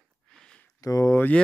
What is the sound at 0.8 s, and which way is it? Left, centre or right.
Speech, left.